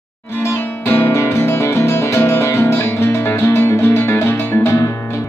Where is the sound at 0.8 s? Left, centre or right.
Left.